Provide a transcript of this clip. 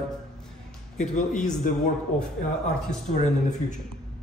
It will ease the work of art historian in the future.